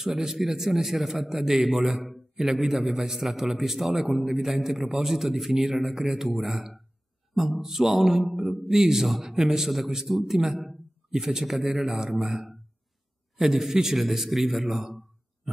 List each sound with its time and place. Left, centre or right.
0.0 s a man's voice: centre
5.5 s a man's voice: centre
5.8 s a man's voice: centre
15.5 s heart sounds: centre